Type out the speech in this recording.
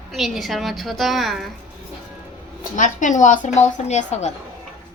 ఎన్నిసార్లు మర్చిపోతావా? మర్చిపోయి నువ్వు అవసరం అవసరం చేస్తావు కదా.